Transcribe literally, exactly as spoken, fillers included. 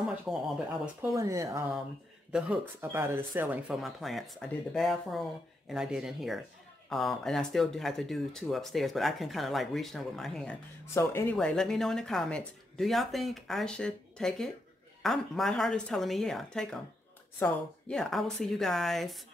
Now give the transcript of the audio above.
Much going on, but I was pulling the, um, the hooks up out of the ceiling for my plants. I did the bathroom and I did in here. Um, and I still do have to do two upstairs, but I can kinda like reach them with my hand. So anyway, let me know in the comments. Do y'all think I should take it? I'm, my heart is telling me, yeah, take 'em. So yeah, I will see you guys.